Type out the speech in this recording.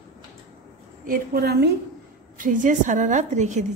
এরপর আমি ফ্রিজে সারা রাত রেখে দিচ্ছি।